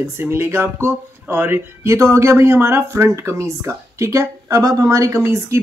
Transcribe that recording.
से मिलेगा आपको। और ये तो हो गया भाई हमारा फ्रंट कमीज का, ठीक है। अब आप हमारी कमीज की।